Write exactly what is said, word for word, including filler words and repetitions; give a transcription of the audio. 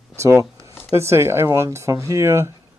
So let's say I want from here.